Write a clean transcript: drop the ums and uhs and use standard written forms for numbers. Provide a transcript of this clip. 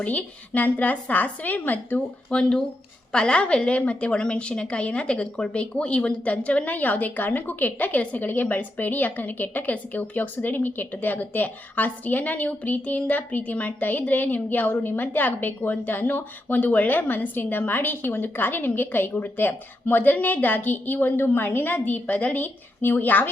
ನಂತರ ಸಾಸಿವೆ ಮತ್ತು ಒಂದು ಪಲಾವ್ ಎಲೆ ಮತ್ತು ಒಣಮೆಣಸಿನಕಾಯಿಯನ್ನು ತೆಗೆದುಕೊಳ್ಬೇಕು. ಈ ಒಂದು ತಂತ್ರವನ್ನು ಯಾವುದೇ ಕಾರಣಕ್ಕೂ ಕೆಟ್ಟ ಕೆಲಸಗಳಿಗೆ ಬಳಸಬೇಡಿ. ಯಾಕಂದರೆ ಕೆಟ್ಟ ಕೆಲಸಕ್ಕೆ ಉಪಯೋಗಿಸಿದ್ರೆ ನಿಮಗೆ ಕೆಟ್ಟದೇ ಆಗುತ್ತೆ. ಆ ಸ್ತ್ರೀಯನ್ನು ನೀವು ಪ್ರೀತಿಯಿಂದ ಪ್ರೀತಿ ಮಾಡ್ತಾ ಇದ್ದರೆ ನಿಮಗೆ ಅವರು ನಿಮ್ಮಂತೆ ಆಗಬೇಕು ಅಂತ ಅನ್ನೋ ಒಂದು ಒಳ್ಳೆಯ ಮನಸ್ಸಿನಿಂದ ಮಾಡಿ, ಈ ಒಂದು ಕಾರ್ಯ ನಿಮಗೆ ಕೈಗೂಡುತ್ತೆ. ಮೊದಲನೇದಾಗಿ ಈ ಒಂದು ಮಣ್ಣಿನ ದೀಪದಲ್ಲಿ ನೀವು ಯಾವ